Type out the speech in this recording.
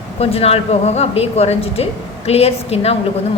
கொஞ்ச நாள் போக போக அப்படியே குறைஞ்சிட்டு கிளியர் ஸ்கின்னாக உங்களுக்கு வந்து.